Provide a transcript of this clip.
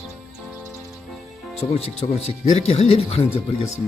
조금씩 조금씩 왜 이렇게 할 일이 많은지 모르겠습니다.